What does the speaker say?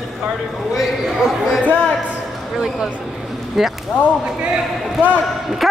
Really close. Yeah. No. Back.